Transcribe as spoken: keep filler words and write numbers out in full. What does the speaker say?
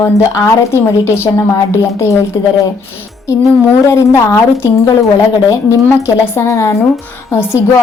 ಒಂದು ಆರತಿ ಮೆಡಿಟೇಷನ್ನ ಮಾಡಿರಿ ಅಂತ ಹೇಳ್ತಿದ್ದಾರೆ. ಇನ್ನು ಮೂರರಿಂದ ಆರು ತಿಂಗಳು ಒಳಗಡೆ ನಿಮ್ಮ ಕೆಲಸನ ನಾನು ಸಿಗೋ.